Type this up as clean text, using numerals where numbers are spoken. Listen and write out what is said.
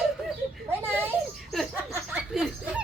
ไปไหน